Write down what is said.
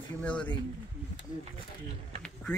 Humility.